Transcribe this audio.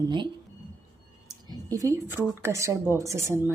ఉన్నాయి. ఇవి fruit custard boxes అన్నమాట.